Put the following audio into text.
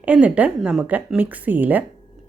എന്നിട്ട് നമുക്ക് മിക്സിയിൽ